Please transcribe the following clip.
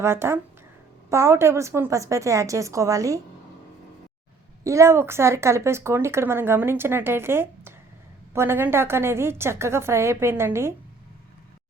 తర్వాత పావు table spoon పసుపు అయితే యాడ్ చేసుకోవాలి. ఇలా ఒకసారి కలిపేసుకోండి. ఇక్కడ మనం గమనించినట్టయితే పొనగంటాకు అనేది చక్కగా ఫ్రై అయిపోయిందండి.